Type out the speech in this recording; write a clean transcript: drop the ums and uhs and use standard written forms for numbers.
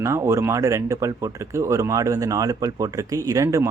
ஒரு மாடு 2 பல் போட்டிருக்கு, ஒரு மாடு வந்து 4 பல் போட்டிருக்கு. இரண்டு.